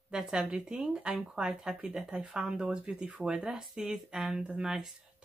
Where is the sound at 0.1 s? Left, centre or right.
Centre.